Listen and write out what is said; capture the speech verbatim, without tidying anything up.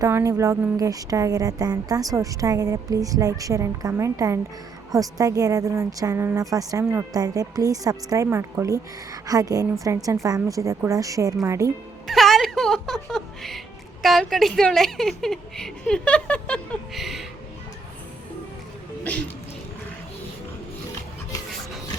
ಈ ವ್ಲಾಗ್ ನಿಮಗೆ ಇಷ್ಟ ಆಗಿರತ್ತೆ ಅಂತ. ಸೊ ಇಷ್ಟ ಆಗಿದ್ರೆ please like, share and comment. And ಹೊಸದಾಗಿ ಯಾರಾದರೂ ನನ್ನ ಚಾನಲ್ನ ಫಸ್ಟ್ ಟೈಮ್ ನೋಡ್ತಾ ಇದ್ದರೆ ಪ್ಲೀಸ್ ಸಬ್ಸ್ಕ್ರೈಬ್ ಮಾಡ್ಕೊಳ್ಳಿ. ಹಾಗೆ ನಿಮ್ಮ friends and family ಜೊತೆ ಕೂಡ ಶೇರ್ ಮಾಡಿ. ಕಾಲು ಕಾಲು ಕಡಿತೋಳೆ.